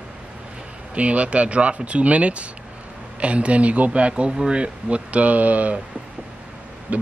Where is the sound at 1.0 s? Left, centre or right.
Right.